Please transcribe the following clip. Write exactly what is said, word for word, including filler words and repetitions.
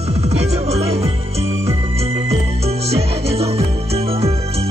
年轻不美，谢的走。